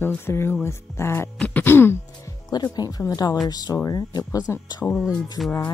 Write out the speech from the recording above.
Go through with that glitter paint from the dollar store. It wasn't totally dry.